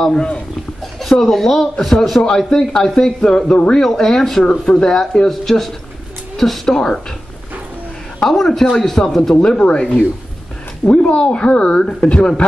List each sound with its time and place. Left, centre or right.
0.0 s speech: centre
1.2 s a man's voice: centre
3.7 s a man's voice: centre
8.3 s speech: centre
9.3 s speech: centre